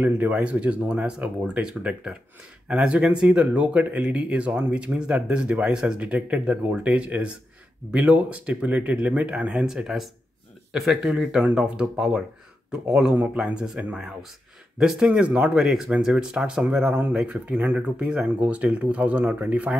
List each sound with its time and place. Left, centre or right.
0.0 s speech: centre
13.1 s speech: centre
16.9 s speech: right